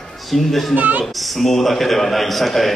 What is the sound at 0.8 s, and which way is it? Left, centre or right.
Speech, right.